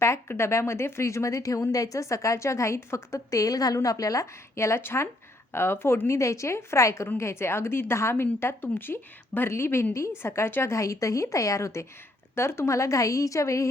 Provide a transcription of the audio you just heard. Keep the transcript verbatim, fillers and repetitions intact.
Pack डब्यामध्ये फ्रीजमध्ये ठेवून द्यायचं. सकाळच्या घाईत फक्त तेल घालून आपल्याला याला छान फोडणी द्यायची, फ्राय करून घ्यायचे. अगदी दहा मिनिटात तुमची भरली भेंडी सकाळच्या घाईतही तयार होते. तर तुम्हाला घाईच्या वेळी.